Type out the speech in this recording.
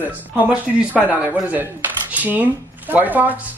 This. How much did you spend on it? What is it? Shein? White Fox?